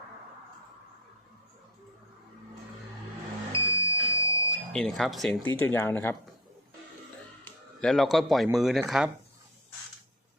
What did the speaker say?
นี่นะครับ เสียงตียาวๆนะครับ แล้วเราก็ปล่อยมือนะครับ